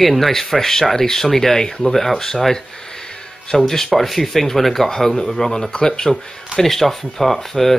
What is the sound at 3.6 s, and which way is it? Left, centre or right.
Speech, centre.